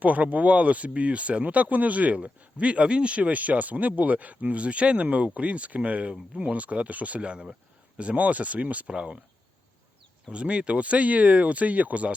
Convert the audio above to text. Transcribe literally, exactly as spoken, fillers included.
Пограбували собі і все. Ну так вони жили. А в інший весь час вони були звичайними українськими, ну, можна сказати, що селянами, займалися своїми справами. Розумієте, оце є, оце є козацтво.